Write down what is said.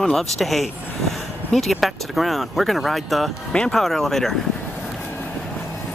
Loves to hate. Need to get back to the ground. We're gonna ride the man-powered elevator.